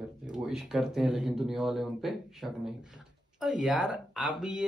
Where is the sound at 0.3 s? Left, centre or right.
Centre.